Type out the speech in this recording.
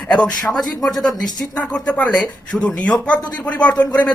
এবং সামাজিক মর্যাদা নিশ্চিত না করতে পারলে শুধু নিয়োগ পদ্ধতির পরিবর্তন করে।